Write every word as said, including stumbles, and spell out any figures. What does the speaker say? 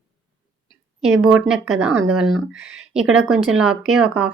ఇది boat neck కదా, అందువలన ఇక్కడ కొంచెం లాప్కి ఒక హాఫ్.